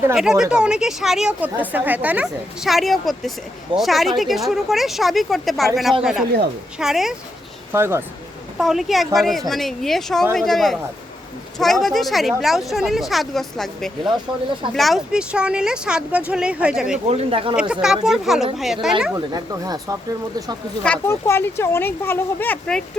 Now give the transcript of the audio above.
এটাতে তো অনেকে শাড়িও করতেছে ভাই, তাই না? শাড়িও করতেছে, শাড়ি থেকে শুরু করে সবই করতে পারবেন আপনারা। 6.5 গজ। তাহলে কি একবারে মানে ইয়ে সহ হয়ে যাবে? 6 গজের শাড়ি, ব্লাউজ সহ নিলে 7 গজ লাগবে, ব্লাউজ পিস সহ নিলে 7 গজ হলেই হয়ে যাবে। গোল্ডেন দেখানো হয়েছে, এটা কাপড় ভালো ভাইয়া, তাই না? একদম, হ্যাঁ, সফটের মধ্যে সবকিছু কাপড় কোয়ালিটি অনেক ভালো হবে। আপনারা একটু।